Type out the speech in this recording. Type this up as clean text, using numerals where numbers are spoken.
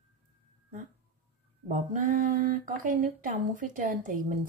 Đó. Bột nó có cái nước trong ở phía trên thì mình.